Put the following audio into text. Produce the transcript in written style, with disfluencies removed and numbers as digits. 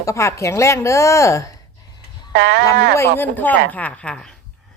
สุขภาพแข็งแรงเด้อ ค่ะ ร่ำรวยเงินทองค่ะค่ะ